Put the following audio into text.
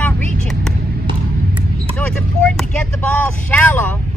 Not reaching. So it's important to get the ball shallow.